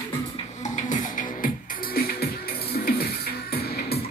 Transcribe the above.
(no speech)